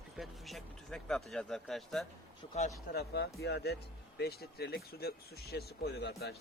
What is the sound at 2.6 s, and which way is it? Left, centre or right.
Speech, left.